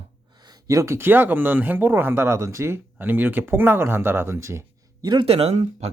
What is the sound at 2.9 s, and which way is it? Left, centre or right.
Speech, right.